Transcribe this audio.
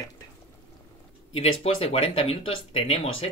Y después de 40 minutos tenemos